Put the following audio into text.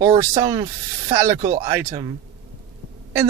Or some phallical item. And